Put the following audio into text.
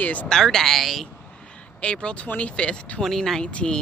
It's Thursday, April 25th, 2019.